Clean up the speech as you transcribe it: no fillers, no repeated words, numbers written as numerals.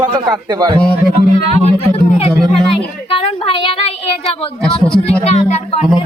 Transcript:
তো কাটতে পারে। খাওয়া দাওয়া করে খুব একটা দূরে যাবেন না, কারণ ভাইয়ারা এ যাবত আশপাশে থাকবেন। আমাদের।